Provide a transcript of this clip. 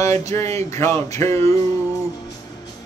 Dream come true.